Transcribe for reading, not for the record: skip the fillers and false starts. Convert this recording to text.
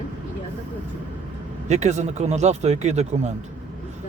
Я заплачу. Яке законодавство, який документ?